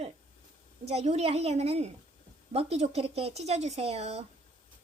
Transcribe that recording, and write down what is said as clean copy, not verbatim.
이제 요리하려면은 먹기 좋게 이렇게 찢어주세요.